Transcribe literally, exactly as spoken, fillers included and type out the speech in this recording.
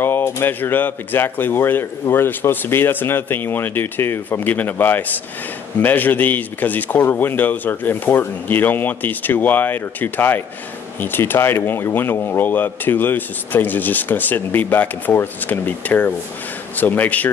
All measured up exactly where they're, where they're supposed to be. That's another thing you want to do too, if I'm giving advice. Measure these, because these quarter windows are important. You don't want these too wide or too tight. You're too tight, it won't, your window won't roll up. Too loose, it's, things are just gonna sit and beat back and forth. It's gonna be terrible. So make sure